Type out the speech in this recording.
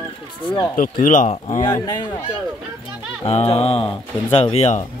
Tus kwv los? Kwv ntxawg vij os.